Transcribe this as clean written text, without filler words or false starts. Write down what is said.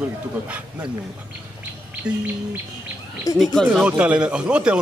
Kitoko, nani yango? Nicole. Otala.